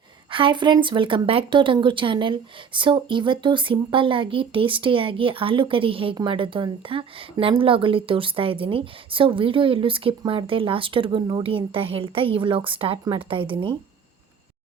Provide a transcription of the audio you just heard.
Hi friends, welcome back to Rangu channel. So ಇವತ್ತು ಸಿಂಪಲ್ಲಾಗಿ ಟೇಸ್ಟಿಯಾಗಿ ಆಲೂ ಕರಿ ಹೇಗೆ ಮಾಡೋದು ಅಂತ ನನ್ನ ವ್ಲಾಗಲ್ಲಿ ತೋರಿಸ್ತಾ ಇದ್ದೀನಿ. ಸೊ ವಿಡಿಯೋ ಎಲ್ಲೂ ಸ್ಕಿಪ್ ಮಾಡದೆ ಲಾಸ್ಟ್ವರೆಗೂ ನೋಡಿ ಅಂತ ಹೇಳ್ತಾ ಈ ವ್ಲಾಗ್ ಸ್ಟಾರ್ಟ್ ಮಾಡ್ತಾ ಇದ್ದೀನಿ.